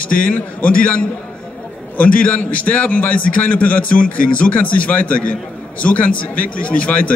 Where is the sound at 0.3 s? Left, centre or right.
Left.